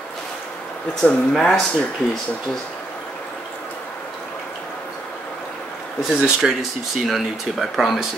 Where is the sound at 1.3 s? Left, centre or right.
Centre.